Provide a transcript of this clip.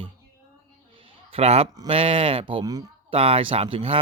ครับแม่ผมตาย 3-5